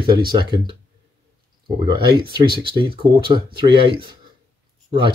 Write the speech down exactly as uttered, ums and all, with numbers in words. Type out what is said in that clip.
thirty-second, what we got, eighth, three sixteenth, quarter, three eighth, right.